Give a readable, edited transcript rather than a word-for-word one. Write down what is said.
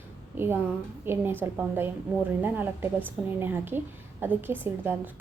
ಈಗ ಎಣ್ಣೆ ಸ್ವಲ್ಪ ಒಂದು 3ರಿಂದ 4 ಟೇಬಲ್ ಸ್ಪೂನ್ ಎಣ್ಣೆ ಹಾಕಿ ಅದಕ್ಕೆ ಸಿಡ್ದಾದ.